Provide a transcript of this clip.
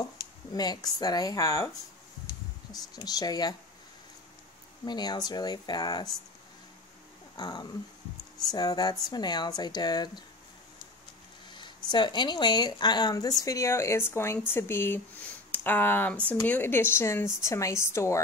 Mix that I have. Just to show you my nails really fast. So that's my nails I did. So anyway, this video is going to be some new additions to my store.